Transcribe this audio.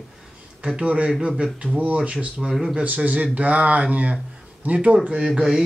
которые любят творчество, любят созидание, не только эгоизм.